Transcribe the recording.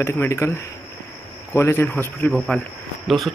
Medical college and hospital Bhopal. दोस्तों।